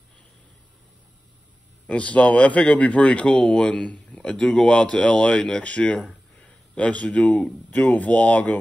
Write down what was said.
And stuff. I think it'll be pretty cool when I do go out to LA next year to actually do a vlog.